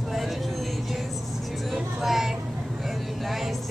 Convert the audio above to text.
Pledge allegiance to the flag of the United